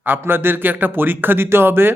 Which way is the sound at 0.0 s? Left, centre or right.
Right.